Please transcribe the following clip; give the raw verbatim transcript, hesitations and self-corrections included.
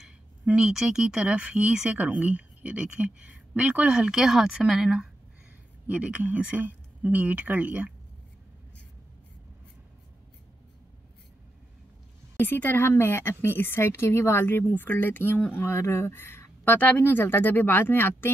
नीचे की तरफ ही इसे करूँगी। ये देखें बिल्कुल हल्के हाथ से मैंने ना ये देखें इसे नीट कर लिया। इसी तरह मैं अपनी इस साइड के भी बाल रिमूव कर लेती हूँ और पता भी नहीं चलता जब ये बाद में आते हैं।